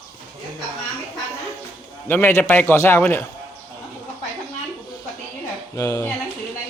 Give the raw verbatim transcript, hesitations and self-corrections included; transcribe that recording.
เดี๋ยวกลับมาไม่ทันนะ แล้วแม่จะไปก่อสร้างไหมเนี่ย กูก็ไปทำงานกูปกตินี่แหละ เออ เนี่ยหนังสือใน